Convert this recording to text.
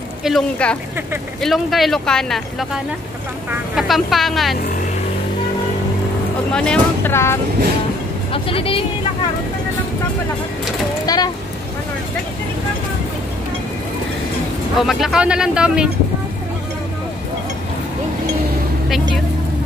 Ilongga. Ilongga, Ilocana. Ilocana? Kapampangan. Kapampangan. Huwag mo na yung tram. Actually, di. Lakaron na lang ta palakas dito. Tara. Dali, dali ka. Oh, maglakaw na lang daw, mi. Thank you. Thank you.